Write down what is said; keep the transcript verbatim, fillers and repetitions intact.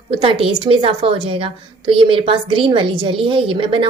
उतना टेस्ट में इजाफा हो जाएगा। तो ये मेरे पास ग्रीन वाली जेली है, ये मैं बना।